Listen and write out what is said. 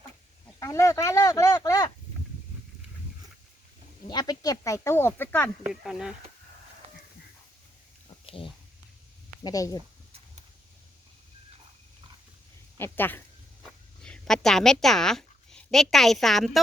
ไปเลิกแล้วเลิกเลิกเลิก นี่เอาไปเก็บใส่ตู้อบไปก่อน หยุดก่อนนะ โอเค ไม่ได้หยุด แม่จ๋า พ่อจ๋าแม่จ๋า ได้ไก่สามตัว